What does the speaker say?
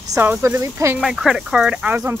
So I was literally paying my credit card as I'm